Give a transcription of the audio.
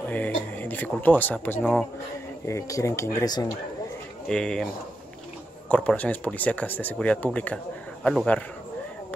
Dificultuosa, pues no quieren que ingresen corporaciones policíacas de seguridad pública al lugar.